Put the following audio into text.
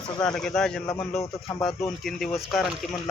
असं झालं की दाजींना म्हणलं होतं थांबा 2-3 दिवस, कारण की म्हणलं.